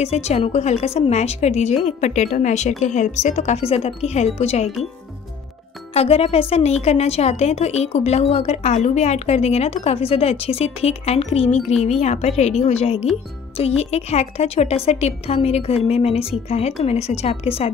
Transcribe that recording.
इसे चनों को हल्का सा मैश कर दीजिए एक पटेटो मैशर के हेल्प से, तो काफ़ी ज़्यादा आपकी हेल्प हो जाएगी। अगर आप ऐसा नहीं करना चाहते हैं तो एक उबला हुआ अगर आलू भी ऐड कर देंगे ना तो काफ़ी ज़्यादा अच्छी सी thick and creamy gravy यहाँ पर रेडी हो जाएगी। तो ये एक हैक था, छोटा सा टिप था, मेरे घर में मैंने सीखा है, तो मैंने सोचा आपके साथ।